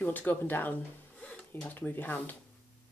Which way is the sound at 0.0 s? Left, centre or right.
Left.